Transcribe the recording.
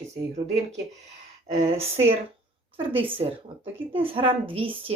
І грудинки, сир, твердий сир, от такий десь грам 200.